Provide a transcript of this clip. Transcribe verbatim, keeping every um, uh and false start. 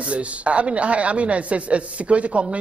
I mean, I, I mean, a, a security company.